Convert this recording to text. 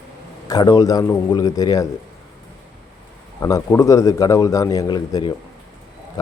கடவுள் தான் உங்களுக்கு தெரியாது, ஆனால் கொடுக்கறது கடவுள் தான் எங்களுக்கு தெரியும்.